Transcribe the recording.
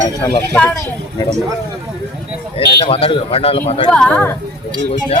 National athletics madam. ಮಾತಾಡಿದ್ರು, ಮಣ್ಣಲ್ಲ ಮಾತಾಡಿದ್ರು.